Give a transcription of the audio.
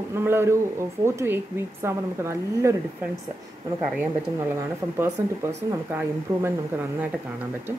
നമ്മളൊരു 4 to 8 weeks ആകുമ്പോൾ നമുക്ക് നല്ലൊരു ഡിഫറൻസ് നമുക്കറിയാൻ പറ്റും എന്നുള്ളതാണ്. From person to person നമുക്ക് ആ ഇമ്പ്രൂവ്മെൻറ്റ് നമുക്ക് നന്നായിട്ട് കാണാൻ പറ്റും.